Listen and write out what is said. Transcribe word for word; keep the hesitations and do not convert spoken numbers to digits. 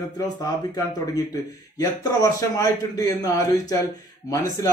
സ്ഥാപിക്കാൻ തുടങ്ങിയിട്ട് എത്ര വർഷമായിട്ടുണ്ട് എന്ന് ആലോചിച്ചാൽ മനസ്സിലാ.